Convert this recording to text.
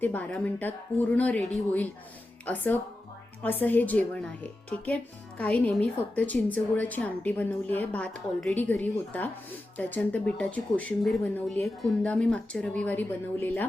ते 12 मिनिटात पूर्ण रेडी होईल असं असं हे जेवण आहे. ठीक आहे. काही नाही, मी फक्त चिंचगुळाची आमटी बनवली आहे. भात ऑलरेडी घरी होता. त्याच्यानंतर बिटाची कोशिंबीर बनवली आहे. कुंदा मी मागच्या रविवारी बनवलेला.